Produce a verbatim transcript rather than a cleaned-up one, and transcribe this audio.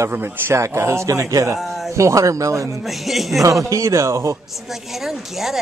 Government check. I was gonna Oh my get a God. watermelon mojito. She's like, I don't get it.